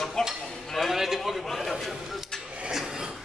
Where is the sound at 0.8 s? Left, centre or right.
Centre.